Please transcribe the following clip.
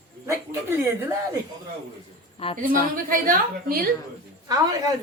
আচ্ছা। মামুকে খাই দাও নীল। আমার।